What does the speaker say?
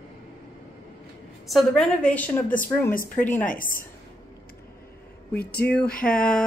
So the renovation of this room is pretty nice. We do have